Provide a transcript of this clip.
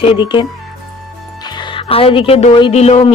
এদিকে। আর এদিকে দই দিল।